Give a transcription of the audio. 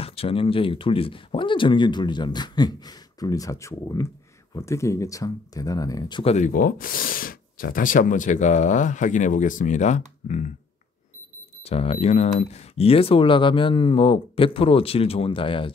전형적인 둘리, 완전 전형적인 둘리잖아요. 둘리 사촌. 어떻게 이게 참 대단하네. 축하드리고. 자, 다시 한번 제가 확인해 보겠습니다. 자, 이거는 2에서 올라가면 뭐 100% 질 좋은 다이아.